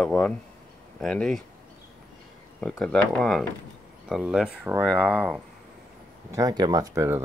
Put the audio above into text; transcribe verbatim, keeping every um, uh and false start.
That one, Andy. Look at that one. The Left Royale. You can't get much better than